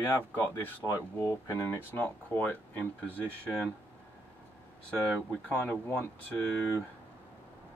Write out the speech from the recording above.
We have got this like warping and it's not quite in position, so we kind of want to